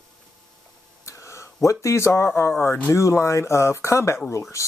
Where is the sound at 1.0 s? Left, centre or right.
Left.